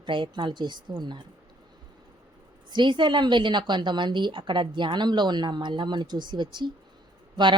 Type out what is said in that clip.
ప్రయత్నాలు చేస్తూ ఉన్నారు. శ్రీశైలం వెళ్ళిన కొంతమంది అక్కడ ధ్యానంలో ఉన్న మల్లమ్మను చూసి వచ్చి.